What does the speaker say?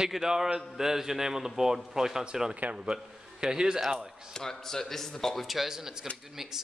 Hey Kadara, there's your name on the board. Probably can't see it on the camera, but okay, here's Alex. Alright, so this is the bot we've chosen. It's got a good mix